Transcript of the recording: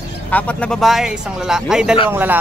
Apat na babae, isang lalaki. Ay, dalawang lalaki.